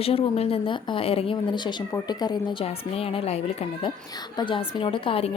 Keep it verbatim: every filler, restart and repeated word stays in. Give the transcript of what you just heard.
റൂമിൽ നിന്ന് ഇറങ്ങി വന്നതിന് ശേഷം പൊട്ടിക്കരയുന്ന ജാസ്മിനെയാണ് ലൈവിൽ കണ്ടത്. അപ്പോൾ ജാസ്മിനോട് കാര്യങ്ങൾ.